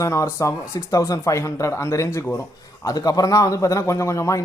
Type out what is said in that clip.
R 6500 அந்த ரேஞ்சுக்கு வரும். அதுக்கப்புறம் தான் வந்து பார்த்தீங்கன்னா கொஞ்சம் கொஞ்சமாக.